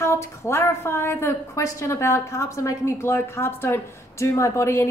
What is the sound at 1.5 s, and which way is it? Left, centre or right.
A woman's voice, left.